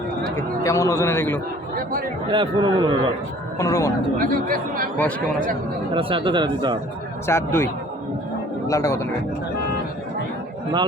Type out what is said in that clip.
কেমন ওজনের এগুলো? এটা 15 মন হবে। 15 মন। বয়স কেমন আছে? এটা 4 তারা দিতে হবে। 4-2। লালটা কত নেবে? লাল।